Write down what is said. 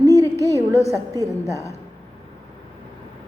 தண்ணீருக்கே இவ்வளோ சக்தி இருந்தால்.